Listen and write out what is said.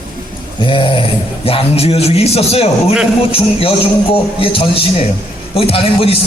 예, 양주여중이 있었어요. 의정부 여중고 이게 전신이에요. 여기 다닌 분.